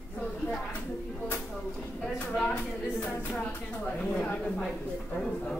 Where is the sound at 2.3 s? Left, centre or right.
Centre.